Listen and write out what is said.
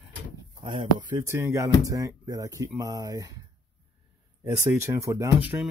I have a 15-gallon tank that I keep my SH in for downstreaming.